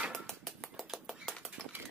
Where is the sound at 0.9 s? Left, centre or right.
Centre.